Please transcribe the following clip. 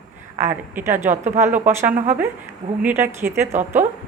আর এটা যত ভালো কষানো হবে ঘুগনিটা খেতে তত।